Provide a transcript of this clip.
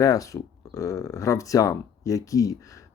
Гравцям, які